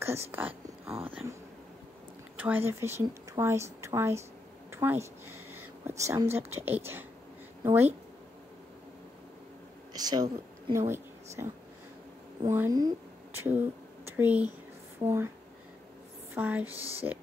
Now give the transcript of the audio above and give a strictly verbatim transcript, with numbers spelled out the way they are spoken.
Because I got all of them. Twice efficient, twice, twice, twice. Which sums up to eight. No, wait. So, no, wait. So, one, two, three, four, five, six.